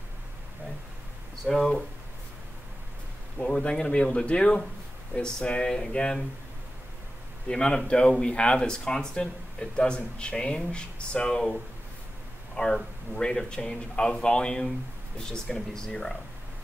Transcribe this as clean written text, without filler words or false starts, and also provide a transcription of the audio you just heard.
Okay. So what we're then going to be able to do is say, again, the amount of dough we have is constant. It doesn't change, so our rate of change of volume is just going to be 0.